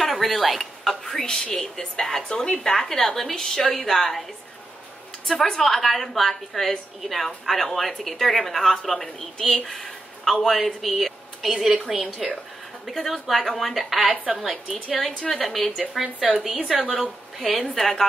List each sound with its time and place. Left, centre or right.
0.0 s a sound: centre
1.2 s speech: left
5.3 s speech: left
5.6 s speech: centre
9.7 s a sound: centre
10.4 s speech: centre
11.9 s a woman's voice: centre
12.8 s speech: centre
14.9 s speech: centre
16.3 s a woman's voice: centre
17.6 s speech: centre